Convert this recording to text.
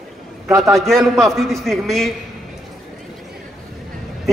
Καταγγέλουμε αυτή τη στιγμή.